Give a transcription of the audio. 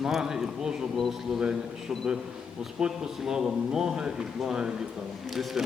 Снаги і Божого благословення, щоб Господь посилав вам много і благе літа. Зі святом.